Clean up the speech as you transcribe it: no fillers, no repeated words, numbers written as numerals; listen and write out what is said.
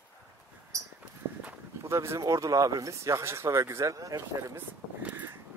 Bu da bizim Ordulu abimiz. Yakışıklı ve güzel hemşerimiz.